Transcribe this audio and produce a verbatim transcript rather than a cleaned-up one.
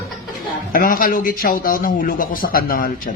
Ay mga kalugit, shout out, nahulog ako sa kanal. Charot.